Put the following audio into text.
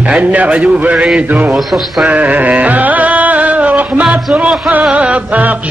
Annaɣ d ubrid uṣefṣaf. Ruḥ ma truḥeḍ.